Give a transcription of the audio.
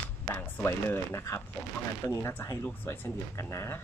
ด่างสวยเลยนะครับผมเพราะงั้นต้นนี้น่าจะให้ลูกสวยเช่นเดียวกันนะ